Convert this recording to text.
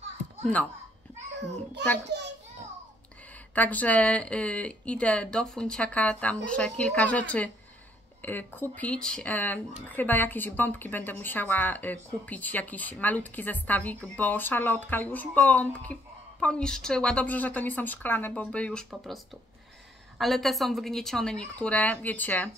No, tak. Także idę do Funciaka, tam muszę kilka rzeczy kupić. Chyba jakieś bombki będę musiała kupić, jakiś malutki zestawik, bo Szarlotka już bombki poniszczyła. Dobrze, że to nie są szklane, bo by już po prostu. Ale te są wygniecione niektóre, wiecie.